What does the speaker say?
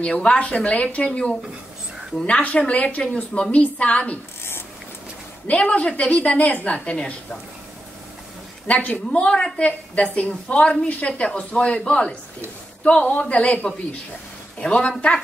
U vašem lečenju, u našem lečenju smo mi sami. Ne možete vi da ne znate nešto. Znači, morate da se informišete o svojoj bolesti. To ovde lepo piše. Evo vam kako.